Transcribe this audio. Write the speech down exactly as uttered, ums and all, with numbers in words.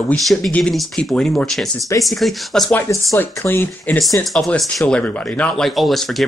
We shouldn't be giving these people any more chances. Basically, let's wipe this slate clean in the sense of let's kill everybody. Not like, oh, let's forgive.